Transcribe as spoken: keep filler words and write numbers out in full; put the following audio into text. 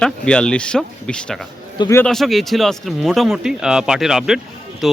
বিয়াল্লিশশো বিশ টাকা। তো প্রিয় দর্শক, এই ছিল আজকের মোটামুটি আহ, পাটের আপডেট। তো।